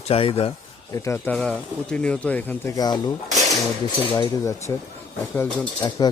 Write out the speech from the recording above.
চাহিদা, এটা তারা প্রতিনিয়ত এখান থেকে আলু দেশের বাইরে যাচ্ছে। এক একজন এক।